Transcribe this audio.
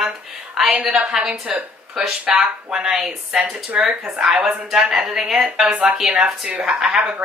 I ended up having to push back when I sent it to her because I wasn't done editing it. I was lucky enough to, I have a